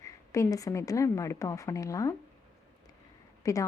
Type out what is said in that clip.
இப்போ இந்த சமயத்தில் நம்ம அடுப்பை ஆஃப் பண்ணிடலாம். இப்போ இதை